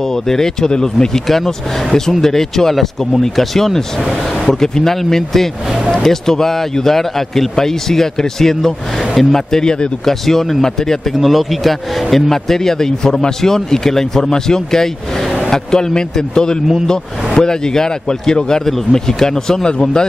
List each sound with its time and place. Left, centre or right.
0.1 s speech: centre
1.2 s speech: centre
10.2 s speech: centre
11.1 s speech: centre; by 20.1 s left